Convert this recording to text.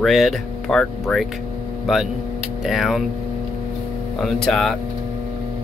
Red park brake button down on the top.